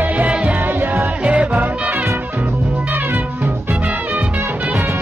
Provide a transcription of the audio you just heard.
Yeah, Eva.